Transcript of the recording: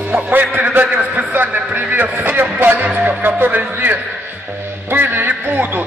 Мы передадим специальный привет всем политикам, которые есть, были и будут.